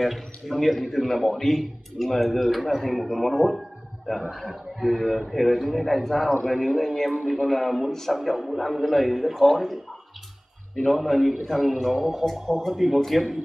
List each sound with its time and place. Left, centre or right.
0.0 s a man's voice: centre
10.8 s a man's voice: centre